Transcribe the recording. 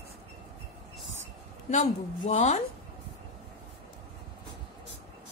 Number 1.